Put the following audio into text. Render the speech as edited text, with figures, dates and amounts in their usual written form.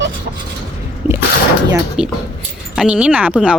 เดี๋ยวขออนุญาตปิด อันนี้มีนาเพิ่งเอา